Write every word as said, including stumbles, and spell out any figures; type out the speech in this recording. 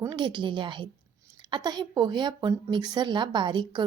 घेतलेले आहेत. आता हे पोहे आपण मिक्सरला बारीक करून.